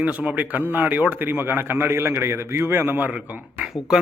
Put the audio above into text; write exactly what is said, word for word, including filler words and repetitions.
சும்மா அப்படியே கண்ணாடியோட தெரியுமா? ஆனால் கண்ணாடியெல்லாம் கிடையாது, வியூவே அந்த மாதிரி இருக்கும். உட்காந்து.